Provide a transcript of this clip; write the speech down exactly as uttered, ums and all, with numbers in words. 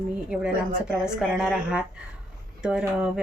तुम्ही एवढ्या लांबचा प्रवास करणार आहात तर.